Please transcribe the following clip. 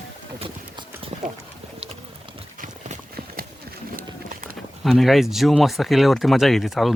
आणि काही जीव मस्त केल्यावरती मजा येते चालून.